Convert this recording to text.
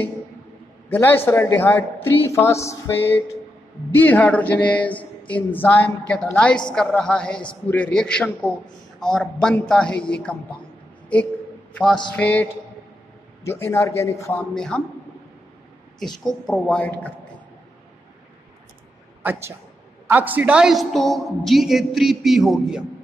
Glyceraldehyde 3 phosphate dehydrogenase enzyme catalyse कर रहा है इस पूरे रिएक्शन को और बनता है ये कंपाउंड, एक फास्फेट जो इनऑर्गेनिक फॉर्म में हम इसको प्रोवाइड करते हैं। अच्छा, ऑक्सीडाइज तो GA3P हो गया।